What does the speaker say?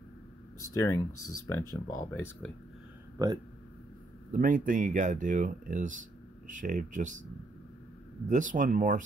Steering suspension ball, basically. But the main thing you got to do is shave just this one more.